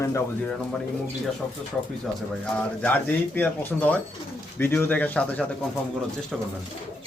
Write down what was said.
900 নম্বর imo, বিকাশ সব কিছু আছে ভাই। আর যার যেই পেয়ার পছন্দ হয়, ভিডিও দেখার সাথে সাথে কনফার্ম করার চেষ্টা করবেন।